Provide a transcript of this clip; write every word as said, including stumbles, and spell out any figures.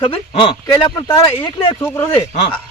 ખબર હા. કે એટલે પણ તારા એક ને એક છોકરો છે. હા.